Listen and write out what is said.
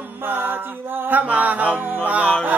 Hama hamma.